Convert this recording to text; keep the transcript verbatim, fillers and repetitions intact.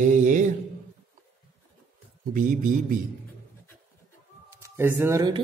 A B B B is generated.